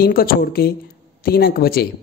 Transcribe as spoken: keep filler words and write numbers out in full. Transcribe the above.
तीन को छोड़ के तीन अंक बचे।